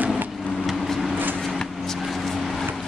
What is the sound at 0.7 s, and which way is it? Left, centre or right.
Vehicle, centre.